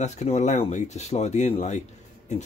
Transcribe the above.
That's going to allow me to slide the inlay into